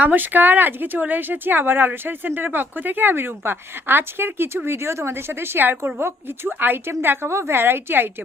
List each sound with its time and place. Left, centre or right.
0.0 s speech: right